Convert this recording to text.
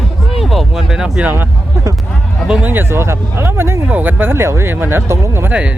บอกมวนไปเนาะพี่น้องเนาะ อำเภอเมืองยโสครับเอาแล้วมันยังบอกกันมาทันเหลียวเลยมันนะตกลงกันมาได้